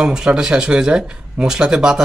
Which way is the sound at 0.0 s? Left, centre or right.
Centre.